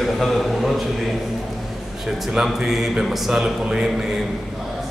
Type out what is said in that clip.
אחת התמונות שלי שצילמתי במסע לפולין עם.